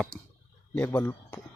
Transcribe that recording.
เรียกว่า